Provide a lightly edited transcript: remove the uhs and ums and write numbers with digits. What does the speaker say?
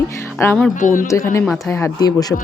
আর আমার বোন তো এখানে মাথায় হাত দিয়ে বসে।